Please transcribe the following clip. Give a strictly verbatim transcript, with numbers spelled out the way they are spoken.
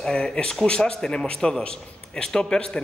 Eh, excusas tenemos todos, stoppers tenemos.